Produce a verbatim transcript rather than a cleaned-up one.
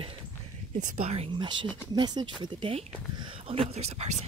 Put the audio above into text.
Inspiring mes- message for the day. Oh no, there's a person.